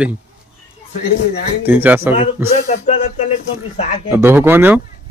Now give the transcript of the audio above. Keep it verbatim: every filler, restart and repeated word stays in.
तीन चार सौ के। पूरा कत्ता कत्ता ले तो पिसा के। दो कौन है?